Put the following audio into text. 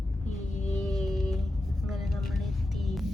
അങ്ങനെ നമ്മളെത്തി.